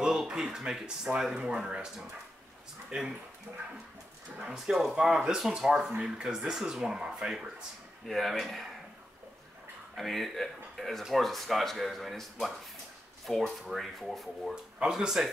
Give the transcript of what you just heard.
Little peat to make it slightly more interesting. And on a scale of 5, this one's hard for me because this is one of my favorites. Yeah, I mean, as far as the Scotch goes, I mean, it's like 4.3, 4.4. I was gonna say.